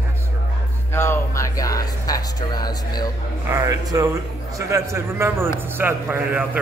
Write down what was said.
Oh my gosh, pasteurized milk. All right, so that's it. Remember, it's a sad planet out there.